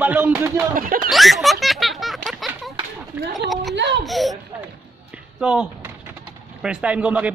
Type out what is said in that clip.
Balong Junior. Nahulog. So, first time ko.